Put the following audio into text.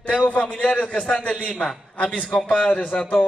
Tengo familiares que están de Lima, a mis compadres, a todos.